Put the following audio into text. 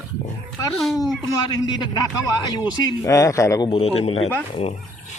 Parang kunwari hindi nagnakaw, aayusin. Ah, akala ko bunutin mo lahat. Oh, diba? Oo.